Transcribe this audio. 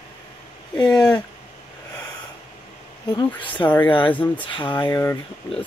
Yeah. Oh, sorry guys, I'm tired.